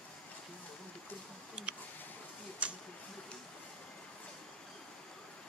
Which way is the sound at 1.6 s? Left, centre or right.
Right.